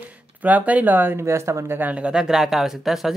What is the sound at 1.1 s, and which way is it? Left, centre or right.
Speech, right.